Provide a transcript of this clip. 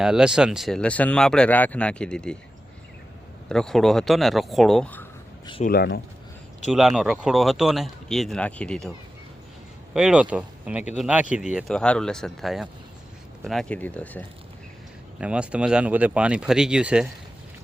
આ લસણ છે, લસણમાં આપણે રાખ નાખી દીધી. રખોડો હતો ને, રખોડો ચૂલાનો રખોડો હતો ને, એ જ નાખી દીધો. પડ્યો તો મેં કીધું નાખી દઈએ તો સારું લસણ થાય એમ, તો નાખી દીધો છે. ને મસ્ત મજાનું બધે પાણી ફરી ગયું છે.